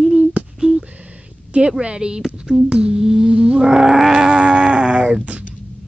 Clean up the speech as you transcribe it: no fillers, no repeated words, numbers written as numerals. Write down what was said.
Get ready.